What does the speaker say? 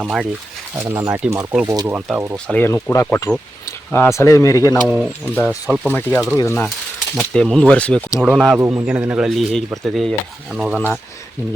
ಮಾಡಿ ಅದನ್ನು ನಾಟಿ ಮಾಡ್ಕೊಳ್ಬೋದು ಅಂತ ಅವರು ಸಲಹೆಯನ್ನು ಕೂಡ ಕೊಟ್ಟರು. ಆ ಸಲಹೆ ಮೇರೆಗೆ ನಾವು ಒಂದು ಸ್ವಲ್ಪ ಮಟ್ಟಿಗೆ ಆದರೂ ಇದನ್ನು ಮತ್ತೆ ಮುಂದುವರಿಸಬೇಕು. ನೋಡೋಣ, ಅದು ಮುಂದಿನ ದಿನಗಳಲ್ಲಿ ಹೇಗೆ ಬರ್ತದೆ ಅನ್ನೋದನ್ನು ನಿಮಗೆ.